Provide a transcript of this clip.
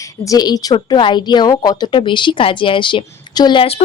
যে এই ছোট্ট আইডিয়াও কতটা বেশি কাজে আসে। চলে আসবো।